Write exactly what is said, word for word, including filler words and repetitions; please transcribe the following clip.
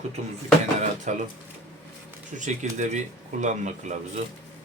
Kutumuzu kenara atalım. Şu şekilde bir kullanma kılavuzu.